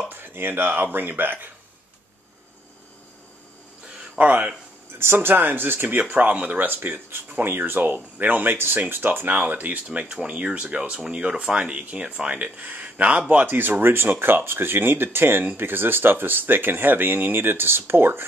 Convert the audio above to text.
And I'll bring you back. Alright, sometimes this can be a problem with a recipe that's 20 years old. They don't make the same stuff now that they used to make 20 years ago, so when you go to find it, you can't find it. Now, I bought these original cups because you need the tin because this stuff is thick and heavy and you need it to support.